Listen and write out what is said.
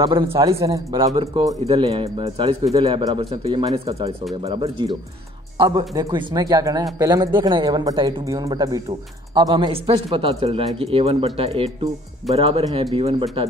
बराबर में 40 है ना, बराबर को इधर ले आए, 40 को इधर ले आए बराबर से, तो ये माइनस का 40 हो गया बराबर 0। अब देखो इसमें क्या करना है, पहले हमें देखना है a1 बटा a2 b1 बटा b2। अब हमें स्पष्ट पता चल रहा है कि a1 बटा a2 बराबर है b1 बटा।